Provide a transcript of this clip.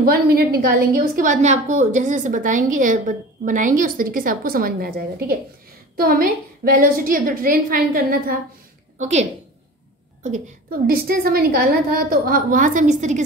1 minute निकालेंगे, उसके बाद में आपको जैसे जैसे बताएंगे बनाएंगे उस तरीके से आपको समझ में आ जाएगा, ठीक है। तो हमें velocity of the train find करना था, ओके, तो डिस्टेंस हमें निकालना था, तो वहाँ से हम इस तरीके।